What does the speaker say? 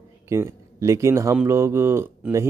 कि लेकिन हम लोग नहीं।